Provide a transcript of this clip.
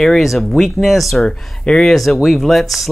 Areas of weakness or areas that we've let